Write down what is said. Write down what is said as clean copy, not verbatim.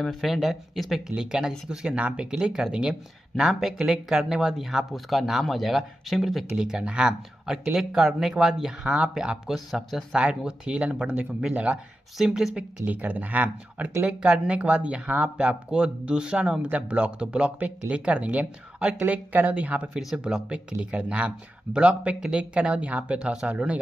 Friend है, इस पर क्लिक करना, जैसे कि उसके नाम पे क्लिक कर देंगे। नाम पे क्लिक करने के बाद यहाँ पर उसका नाम हो जाएगा, सिंपली पे क्लिक करना है। और क्लिक करने के बाद यहाँ पे आपको सबसे साइड में वो 3 लाइन बटन देखने को मिल जाएगा, सिंपली इस पर क्लिक कर देना है। और क्लिक करने के बाद यहाँ पे आपको दूसरा नंबर मिलता है ब्लॉक, तो ब्लॉक पे क्लिक कर देंगे। और क्लिक करने के बाद यहाँ पे फिर से ब्लॉक पे क्लिक कर देना है। ब्लॉक पे क्लिक करने के बाद यहाँ पे थोड़ा सा लोड।